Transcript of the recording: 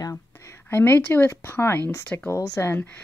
I made do with pine stickles, and